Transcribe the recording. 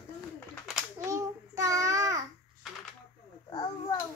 그러니까.